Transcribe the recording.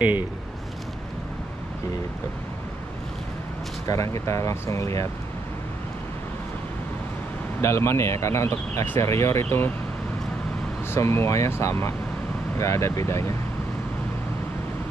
Gitu. Sekarang kita langsung lihat dalemannya ya, karena untuk eksterior itu semuanya sama, nggak ada bedanya.